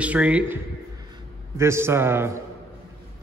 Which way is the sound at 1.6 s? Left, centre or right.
Centre.